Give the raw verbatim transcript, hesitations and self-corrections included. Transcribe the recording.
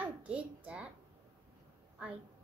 I did that. I